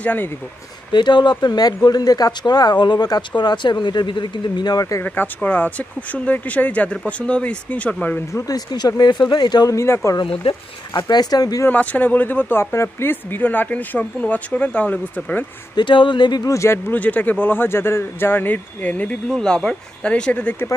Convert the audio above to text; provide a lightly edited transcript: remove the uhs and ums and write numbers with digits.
জানিয়ে দিব। তো এটা হলো আপনার ম্যাট গোল্ডেন দিয়ে কাজ করা আর অল ওভার কাজ করা আছে এবং এটার ভিতরে কিন্তু মিনা ওয়ার্কের একটা কাজ করা আছে। খুব সুন্দর একটি শাড়ি, যাদের পছন্দ হবে স্ক্রিনশট মারবেন, দ্রুত স্ক্রিনশট মেরে ফেলবেন। এটা হলো মিনা করার মধ্যে। আর প্রাইসটা আমি ভিডিওর মাঝখানে বলে দেবো, তো আপনারা প্লিজ ভিডিও না টেনে সম্পূর্ণ ওয়াচ করবেন, তাহলে বুঝতে পারবেন। তো এটা হলো navy blue, jet blue যেটাকে বলা হয়, যারা নেভি ব্লু লাভার তারা এই শাড়িটা দেখতে পারেন।